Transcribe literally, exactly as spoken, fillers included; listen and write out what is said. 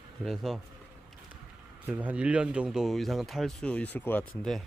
그래서 그래도 한 일 년 정도 이상은 탈 수 있을 것 같은데.